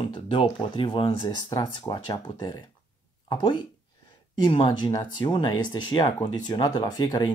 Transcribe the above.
Deopotrivă înzestrați cu acea putere. Apoi, imaginațiunea este și ea condiționată la fiecare.